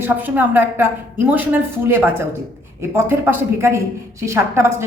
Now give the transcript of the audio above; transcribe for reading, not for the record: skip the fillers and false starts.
সবসময় আমরা একটা ইমোশনাল ফুলে বাঁচা উচিত। এই পথের পাশে ভিখারি সেই 7টা বাচ্চা।